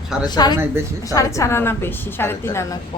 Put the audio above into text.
4.5 আনাই বেশি, 4.5 আনা বেশি, 3.5 আনা কম।